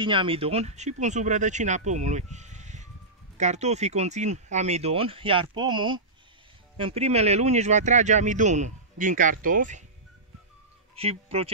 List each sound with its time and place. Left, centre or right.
0.0 s speech: centre
11.0 s speech: centre